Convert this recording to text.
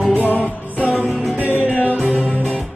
Want something else.